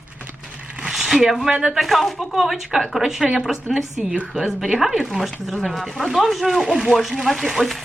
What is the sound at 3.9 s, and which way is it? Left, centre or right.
Speech, right.